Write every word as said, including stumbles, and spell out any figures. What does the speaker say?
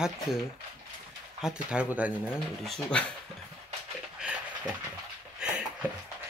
하트, 하트 달고 다니는 우리 수가.